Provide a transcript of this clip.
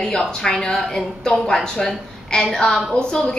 Of China in Dongguancun, and also looking.